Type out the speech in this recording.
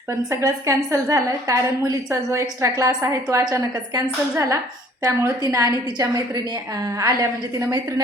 पण सगळंच कॅन्सल झालं, कारण मुलीचा जो एक्स्ट्रा क्लास आहे तो अचानकच कॅन्सल झाला. त्यामुळं तिनं आणि तिच्या मैत्रिणी आल्या, म्हणजे तिनं मैत्रिणी.